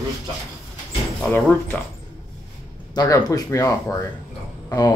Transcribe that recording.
Rooftop. On the rooftop. Not going to push me off, are you? No. Oh.